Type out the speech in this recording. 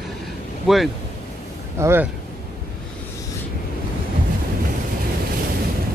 Bueno, a ver.